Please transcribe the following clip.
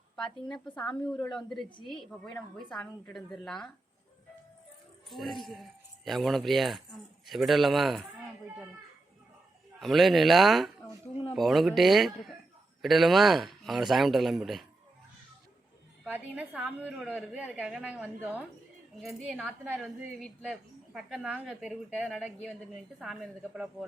பார்த்தீங்கன்னா இப்போ சாமி ஊர்வலம் வந்துருச்சு. இப்போ போய் நம்ம போய் சாமி கும்பிட்டுட்டு வந்துடலாம். ஏன் போன பிரியா? சரி, போய்ட்டு வரலாமா? ஆ, போயிட்டு வரலாம். அமலு, நிலா. அவன் தூங்குனா. பவுனுக்குட்டி, போய்ட்டு வரலாமா? அவனை சாமி விட்டுறலாம் போய்ட்டு. பார்த்தீங்கன்னா சாமி ஊர்வலம் வருது, அதுக்காக நாங்கள் வந்தோம். இங்கே வந்து என் நாத்தனார் வந்து வீட்டில் பக்கம் தாங்க தெருவிட்ட, அதனால இங்கேயே வந்து நின்றுட்டு சாமி வந்ததுக்கப்புறம் போகலாம்.